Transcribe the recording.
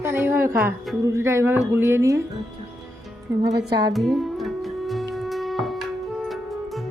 এইভাবে খা, রুটিটা এইভাবে গুলিয়ে নিয়ে, এভাবে চা দিয়ে।